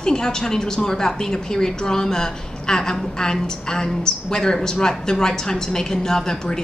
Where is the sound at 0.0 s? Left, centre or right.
Centre.